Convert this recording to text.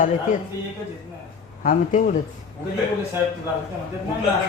झाले तेच. ते एकच आहेत ना. हा, मग तेवढंच. कधी बोलले साहेब तुला? ते म्हणतात नाही.